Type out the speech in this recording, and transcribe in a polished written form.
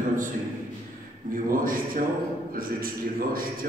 Miłością, życzliwością.